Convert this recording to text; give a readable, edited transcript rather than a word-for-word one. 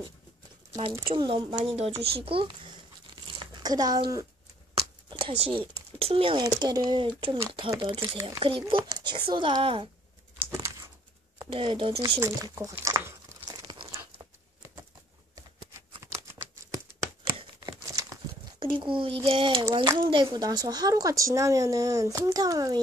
좀 너무 많이 넣어주시고 그 다음 다시 투명 액괴를 좀 더 넣어주세요. 그리고 식소다를 넣어주시면 될 것 같아요. 그리고 이게 완성되고 나서 하루가 지나면은 탱탱함이